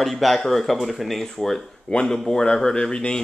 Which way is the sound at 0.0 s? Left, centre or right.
Centre.